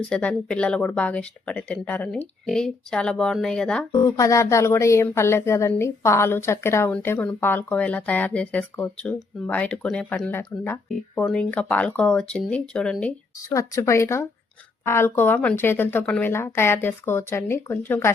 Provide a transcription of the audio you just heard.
చూసేదానికి పిల్లలు కూడా బాగా ఇష్టపడి తింటారని. చాలా బాగున్నాయి కదా. పదార్థాలు కూడా ఏం పర్లేదు కదండి. పాలు చక్కెర ఉంటే మనం పాలకోవా ఇలా తయారు చేసేసుకోవచ్చు, బయట కొనే పని లేకుండా. పోను ఇంకా పాలకోవా వచ్చింది చూడండి. స్వచ్ఛమైన పాలకోవా మన చేతులతో మనం ఇలా తయారు చేసుకోవచ్చు అండి. కొంచెం.